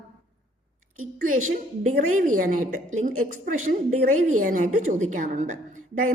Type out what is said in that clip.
Equation derive ചെയ്യാനായിട്ട് അല്ലെങ്കിൽ expression derive ചെയ്യാനായിട്ട് ചോദിക്കാറുണ്ട്.